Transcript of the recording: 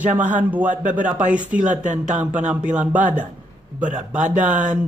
Terjemahan buat beberapa istilah tentang penampilan badan, berat badan,